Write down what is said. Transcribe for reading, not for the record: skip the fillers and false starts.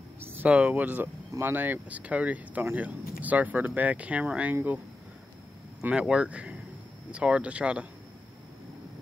So what is up? My name is Cody Thornhill. Sorry for the bad camera angle. I'm at work. It's hard to try to